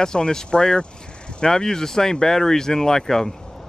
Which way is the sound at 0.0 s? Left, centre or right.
Left.